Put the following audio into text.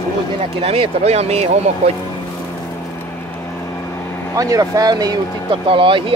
Húzni neki, nem érted? Olyan mély homok, hogy annyira felmélyült itt a talaj,